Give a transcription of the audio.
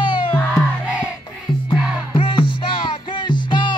Hare Krishna. Krishna Krishna.